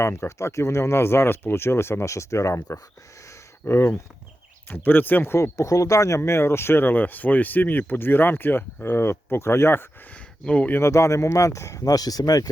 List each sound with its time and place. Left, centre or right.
0.0 s speech: left
3.2 s a sound: left
4.7 s speech: left
5.5 s speech: left
10.1 s speech: centre
10.8 s speech: left